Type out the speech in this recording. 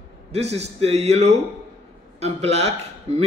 This is the yellow and black.